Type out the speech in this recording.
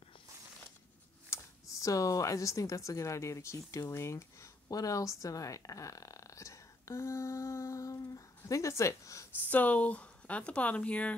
So I just think that's a good idea to keep doing. What else did I add? I think that's it. So at the bottom here,